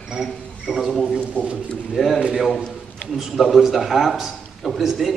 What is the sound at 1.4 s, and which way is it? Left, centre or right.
Speech, left.